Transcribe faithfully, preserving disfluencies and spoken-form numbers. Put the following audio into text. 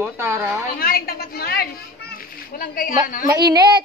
Taray. Tanghaling tapat, Marge. Walang Ma- gayana. Mainit.